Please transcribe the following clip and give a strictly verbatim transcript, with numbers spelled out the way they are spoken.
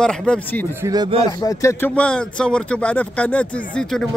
مرحبا بسيدي. كلشي لاباس. مرحبا. أنتم تصورتوا معنا في قناة الزيتون.